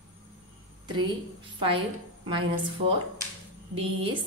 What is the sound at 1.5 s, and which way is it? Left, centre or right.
A woman's voice, centre.